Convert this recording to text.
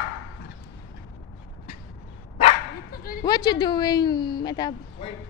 What you doing, Matab? Wait.